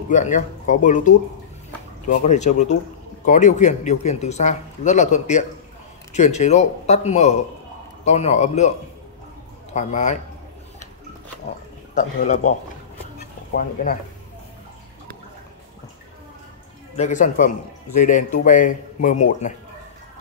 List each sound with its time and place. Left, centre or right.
0.1 s speech: left
9.8 s speech: left
11.9 s speech: left
16.9 s speech: left